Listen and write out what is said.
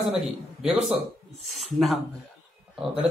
আছো নাকি? বিয়ে করছো? না। ও, তাহলে।